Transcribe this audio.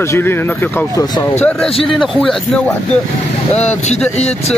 الراجلين هنا كيلقاو صعوبة. حتى الراجلين أخويا عندنا واحد ابتدائية.